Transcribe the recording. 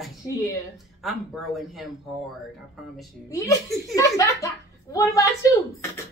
Yeah. I'm broing him hard, I promise you. Yeah. What about you?